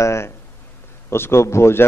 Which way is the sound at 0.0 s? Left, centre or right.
Left.